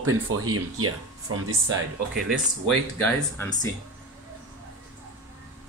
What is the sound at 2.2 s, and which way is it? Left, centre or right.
Speech, centre.